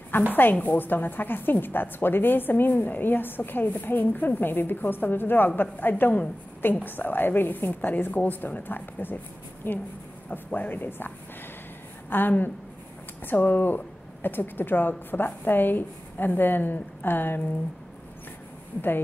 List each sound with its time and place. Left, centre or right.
0.3 s a woman's voice: left